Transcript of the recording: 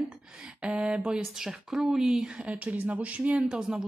Bo jest Trzech Króli, czyli znowu święto, znowu.